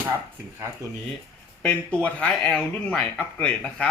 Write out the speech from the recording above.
ครับสินค้าตัวนี้เป็นตัวท้าย L รุ่นใหม่อัปเกรดนะครับ